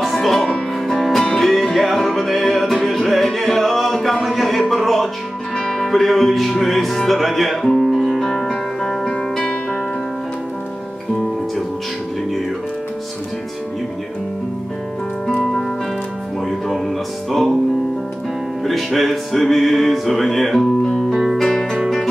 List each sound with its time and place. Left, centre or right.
0.0 s music: centre
8.5 s music: centre
16.4 s music: centre
18.6 s music: centre
21.4 s music: centre